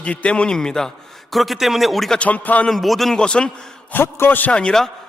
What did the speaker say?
때문입니다. 그렇기 때문에 우리가 전파하는 모든 것은 헛것이 아니라